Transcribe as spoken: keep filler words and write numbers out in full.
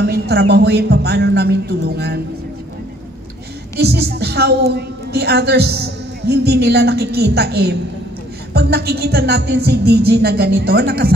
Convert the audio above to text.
Namin trabahuin, paano namin tulungan. This is how the others hindi nila nakikita eh. Pag nakikita natin si D G na ganito, nakasama